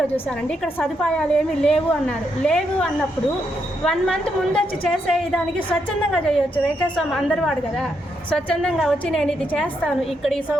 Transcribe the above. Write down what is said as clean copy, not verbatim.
చూసారండి, ఇక్కడ సదుపాయాలు ఏమీ లేవు అన్నారు. లేవు అన్నప్పుడు 1 మంత్ ముందు వచ్చి చేసేదానికి స్వచ్ఛందంగా చేయొచ్చు. వెంకటేశ్వర స్వామి అందరి వాడు కదా, స్వచ్ఛందంగా వచ్చి నేను ఇది చేస్తాను, ఇక్కడ ఈ